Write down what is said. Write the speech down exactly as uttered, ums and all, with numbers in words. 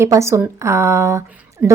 पासून.